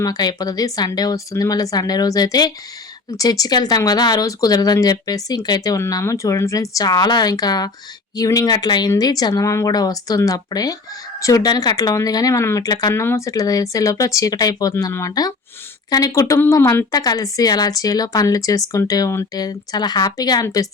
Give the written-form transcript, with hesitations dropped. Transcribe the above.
మాకు అయిపోతుంది. సండే వస్తుంది. మళ్ళీ సండే రోజు అయితే చర్చికి వెళ్తాం కదా, ఆ రోజు కుదరదని చెప్పేసి ఇంకైతే ఉన్నాము. చూడండి ఫ్రెండ్స్, చాలా ఇంకా ఈవినింగ్ అట్లా అయింది. చందమామ కూడా వస్తుంది అప్పుడే. చూడ్డానికి అట్లా ఉంది కానీ మనం ఇట్లా కన్ను మూసి ఇట్లా తెరిసే లోపల చీకటి అయిపోతుంది అనమాట. కానీ కుటుంబం అంతా కలిసి అలా చేలో పనులు చేసుకుంటూ ఉంటే చాలా హ్యాపీగా అనిపిస్తుంది.